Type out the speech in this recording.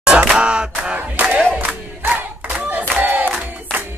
Data.